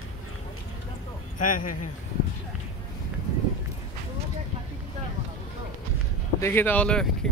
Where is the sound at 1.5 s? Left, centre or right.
Left.